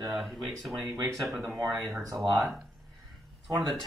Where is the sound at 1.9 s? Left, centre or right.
Right.